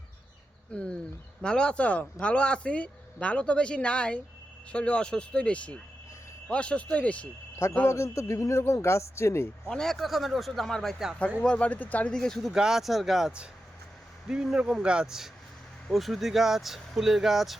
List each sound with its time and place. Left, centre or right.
0.7 s speech: centre
7.9 s speech: left
9.6 s speech: centre
11.4 s speech: centre
12.1 s speech: centre